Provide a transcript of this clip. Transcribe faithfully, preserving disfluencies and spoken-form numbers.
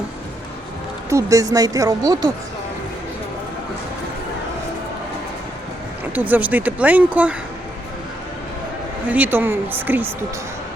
Тут десь знайти роботу. Тут завжди тепленько. Літом скрізь тут.